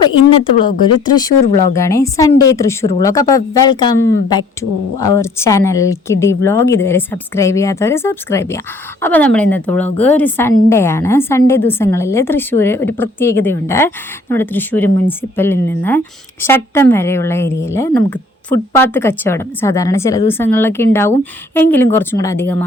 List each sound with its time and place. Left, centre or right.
0.6 s a woman's voice: centre